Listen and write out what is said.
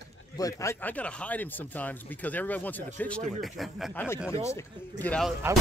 But I got to hide him sometimes because everybody wants him to pitch to him. I like want him to get out. I